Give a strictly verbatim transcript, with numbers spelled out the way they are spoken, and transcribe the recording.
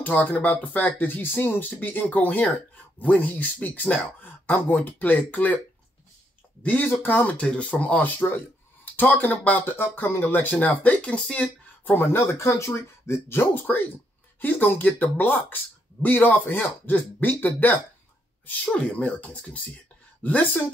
Talking about the fact that he seems to be incoherent when he speaks. Now, I'm going to play a clip. These are commentators from Australia talking about the upcoming election. Now, if they can see it from another country, that Joe's crazy. He's gonna get the blocks beat off of him, just beat to death. Surely Americans can see it. Listen.